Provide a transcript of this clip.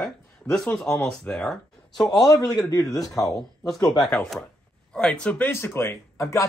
Okay, this one's almost there. So all I've really got to do to this cowl, let's go back out front. All right, so basically I've got